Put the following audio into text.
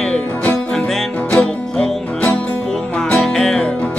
And then go home and pull my hair.